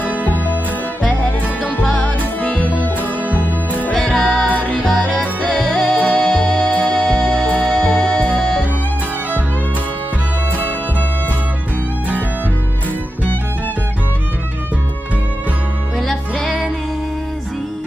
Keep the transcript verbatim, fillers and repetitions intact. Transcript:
Perdo un po' d'istinto per arrivare a te. Quella frenesia.